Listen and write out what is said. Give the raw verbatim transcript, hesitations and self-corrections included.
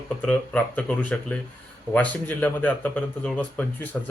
पत्र प्राप्त करू शकले. वाशिम जिल्ह्यामध्ये आतापर्यंत जवळपास पंचवीस हजार.